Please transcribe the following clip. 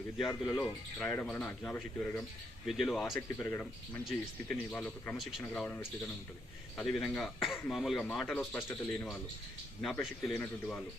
విద్యార్థులలో రాయడం వలన జ్ఞాపకశక్తి పెరగడం, విద్యలో ఆసక్తి పెరగడం, మంచి స్థితిని వాళ్ళ ఒక క్రమశిక్షణకు రావడం స్థితిని ఉంటుంది. అదేవిధంగా మామూలుగా మాటలో స్పష్టత లేని వాళ్ళు, జ్ఞాపకశక్తి లేనటువంటి వాళ్ళు.